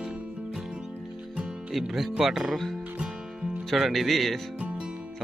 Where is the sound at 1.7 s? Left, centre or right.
Centre.